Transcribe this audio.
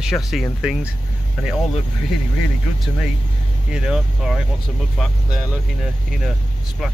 Chassis and things, and it all looked really, really good to me, you know. All right, want some mud flap there, look, in a splash.